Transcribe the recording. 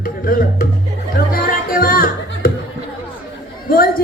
Cinderella. डोक्यावर हात ठेवा. बोल.